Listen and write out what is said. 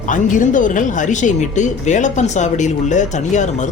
அங்கிருந்தவர்கள் ஹரிஷை மீட்டு வேலப்பன் சாவடியில் உள்ள தனியார்